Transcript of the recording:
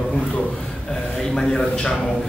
Appunto in maniera, diciamo,